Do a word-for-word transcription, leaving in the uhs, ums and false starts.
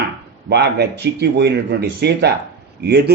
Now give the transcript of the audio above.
బాగా చిక్కిపోయినటువంటి సీత ఎదురు.